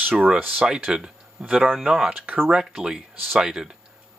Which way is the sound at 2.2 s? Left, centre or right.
Right.